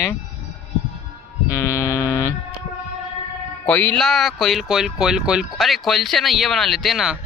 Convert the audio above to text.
कोयला, कोयल कोयल कोयल कोयल, अरे कोयल से ना ये बना लेते हैं ना।